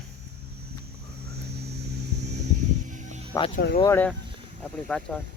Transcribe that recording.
પાછળ રોડ હે આપણી પાછળ.